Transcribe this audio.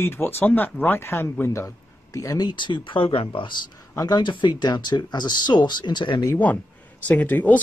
What's on that right hand window, the ME2 program bus, I'm going to feed down to as a source into ME1. So you can do all